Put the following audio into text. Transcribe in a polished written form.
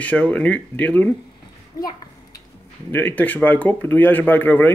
Zo, en nu dicht doen. Ja. Ik trek zijn buik op. Doe jij zijn buik eroverheen?